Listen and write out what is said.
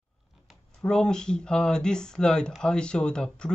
From this slide, I show the